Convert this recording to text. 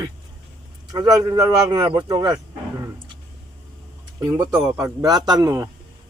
Ito ang tinatawag na buto, guys. Yung buto, pag balatan mo,